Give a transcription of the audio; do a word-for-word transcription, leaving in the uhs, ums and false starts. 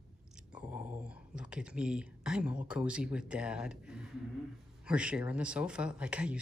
Oh, look at me. I'm all cozy with Dad. Mm-hmm. We're sharing the sofa like I used.